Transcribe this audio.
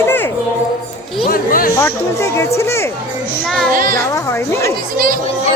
ঘর তুলতে গেছিলে? যাওয়া হয়নি?